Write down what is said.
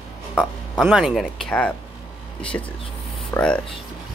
I'm not even gonna cap. These shits is fresh.